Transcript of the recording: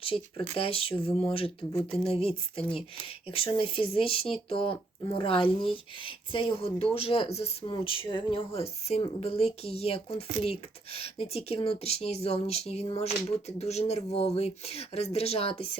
Про те, що ви можете бути на відстані. Якщо не фізичній, то моральній. Це його дуже засмучує, в нього з цим великий є конфлікт, не тільки внутрішній, і зовнішній. Він може бути дуже нервовий, роздражатися.